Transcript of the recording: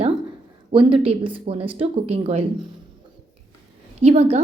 1 table ಸ್ಪೂನಷ್ಟು cooking oil. ಇವಾಗ.